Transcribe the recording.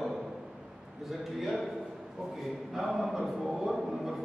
Is it clear? Okay. Now number 4. Number